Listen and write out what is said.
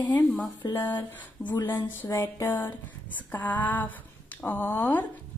हैं muffler, woollen sweater, scarf और।